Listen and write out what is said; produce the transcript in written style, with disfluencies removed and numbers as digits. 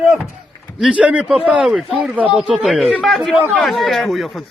Idziemy po pały, kurwa, bo co to jest? Macie pokażcie.